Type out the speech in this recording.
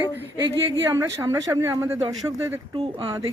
এগিয়ে গিয়ে আমরা সামনাসামনি আমাদের দর্শকদের একটু।